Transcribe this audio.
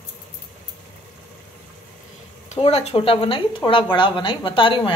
थोड़ा छोटा बनाइए, थोड़ा बड़ा बनाइए, बता रही हूँ मैं।